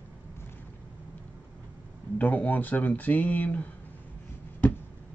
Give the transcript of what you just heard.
Don't want 17.